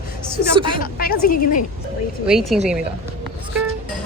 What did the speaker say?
수면 빨간색이긴 해. Waiting 중입니다.